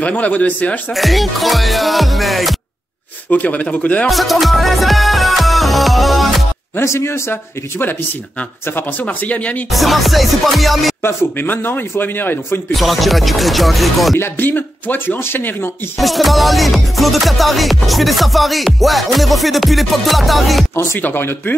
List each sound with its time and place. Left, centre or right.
0.0 s speech: left
0.9 s music: centre
3.3 s speech: left
4.1 s music: centre
6.8 s a man's voice: left
9.0 s speech: left
9.7 s music: centre
11.0 s speech: left
12.7 s music: centre
14.4 s speech: left
16.0 s music: centre
20.7 s a man's voice: left
21.0 s speech: left